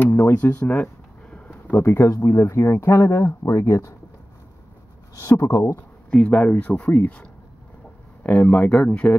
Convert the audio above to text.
Noises and that. But because we live here in Canada, where it gets super cold, these batteries will freeze. And my garden shed